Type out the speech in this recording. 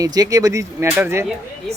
જે કે બધી મેટર છે.